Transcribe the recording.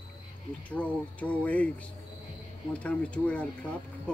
We throw eggs. One time we threw it at a cop.